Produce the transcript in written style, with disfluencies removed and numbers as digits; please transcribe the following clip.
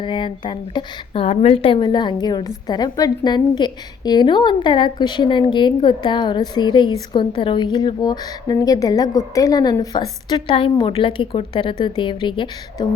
ಅಂತ ಅಂದ್ಬಿಟ್ಟು ನಾರ್ಮಲ್ ಟೈಮಲ್ಲೂ ಹಾಗೆ ಉಡಿಸ್ತಾರೆ. ಬಟ್ ನನಗೆ ಏನೋ ಒಂಥರ ಖುಷಿ. ನನಗೇನು ಗೊತ್ತಾ, ಅವರು ಸೀರೆ ಈಸ್ಕೊತಾರೋ ಇಲ್ವೋ ನನಗೆ ಅದೆಲ್ಲ ಗೊತ್ತೇ ಇಲ್ಲ. ನಾನು ಫಸ್ಟ್ ಟೈಮ್ ಮೊಡ್ಲಕ್ಕಿ ಕೊಡ್ತಾ ಇರೋದು ದೇವರಿಗೆ. ತುಂಬ.